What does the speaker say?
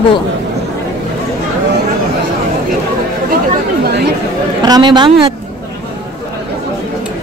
Bu? Rame banget.